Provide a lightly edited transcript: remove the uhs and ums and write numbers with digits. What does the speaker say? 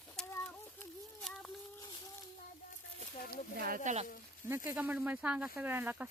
चला, नक्की कमेंटमध्ये सांगा सगळ्यांना.